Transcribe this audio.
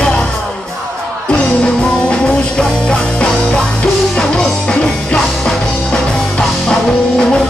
Până m-au mușcat, ca, ca, ca, până m-au stricat. Tata.